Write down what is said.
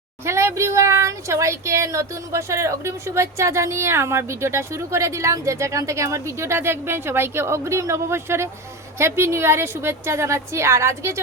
Hello everyone, সবাইকে নতুন বছরের অগ্রিম শুভেচ্ছা জানিয়ে আমার ভিডিওটা শুরু করে দিলাম। যে যেখান থেকে আমার ভিডিওটা দেখবেন সবাইকে অগ্রিম নববর্ষরে হ্যাপি নিউ ইয়ারের শুভেচ্ছা জানাচ্ছি। আর আজকে